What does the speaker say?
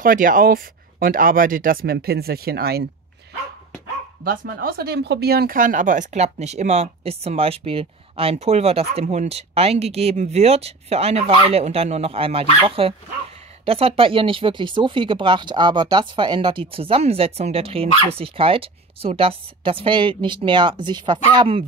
Streut ihr auf und arbeitet das mit dem Pinselchen ein. Was man außerdem probieren kann, aber es klappt nicht immer, ist zum Beispiel ein Pulver, das dem Hund eingegeben wird für eine Weile und dann nur noch einmal die Woche. Das hat bei ihr nicht wirklich so viel gebracht, aber das verändert die Zusammensetzung der Tränenflüssigkeit, sodass das Fell nicht mehr sich verfärben.